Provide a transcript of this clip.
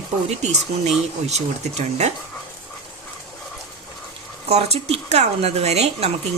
ഇപ്പോൾ 1 ടീസ്പൂൺ നെയ്യ് ഒഴിച്ചു കൊടുത്തിട്ടുണ്ട്. കുറച്ച് തിക്കാവുന്നത് വരെ നമുക്ക്.